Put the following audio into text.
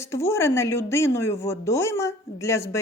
Створена людиною водойма для зберігання.